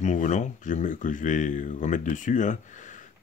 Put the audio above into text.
Mon volant que je vais remettre dessus, hein.